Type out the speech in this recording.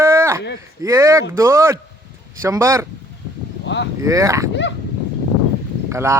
एक, दोन, 100. ये कला.